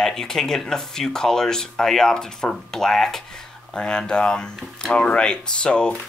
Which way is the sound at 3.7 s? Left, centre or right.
Centre.